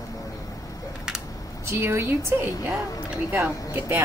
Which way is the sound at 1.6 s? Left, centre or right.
Right.